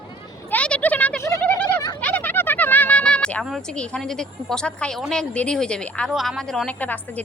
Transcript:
এই যে টুসু নামছে, টুসু, টুসু, টুসু। এই যে তাকা, তাকা, মা, মা, মা, মা। আমরা হচ্ছে কি এখানে যদি প্রসাদ খাই অনেক দেরি হয়ে যাবে, আরও আমাদের অনেকটা রাস্তা যেতে।